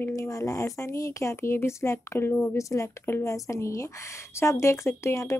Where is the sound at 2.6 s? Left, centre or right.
Left.